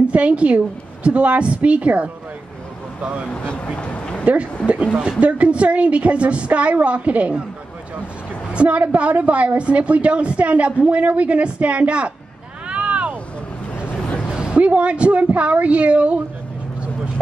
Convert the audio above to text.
Thank you to the last speaker. They're concerning because they're skyrocketing. It's not about a virus, and if we don't stand up, when are we going to stand up? Now! We want to empower you.